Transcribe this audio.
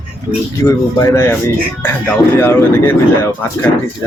তো কি কৰিব, উপায় নাই, আমি গাঁৱলীয়া আৰু এনেকেই হৈ যায় আৰু ভাত খাই উঠি চিধা।